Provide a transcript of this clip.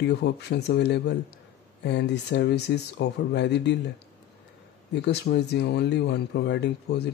Of options available and the services offered by the dealer. The customer is the only one providing